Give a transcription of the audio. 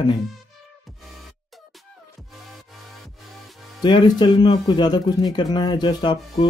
नहीं। तो यार इस चैलेंज में आपको ज़्यादा कुछ नहीं करना है, जस्ट आपको